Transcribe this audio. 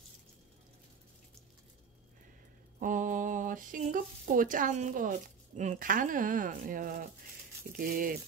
싱겁고 짠 거, 간은 이게.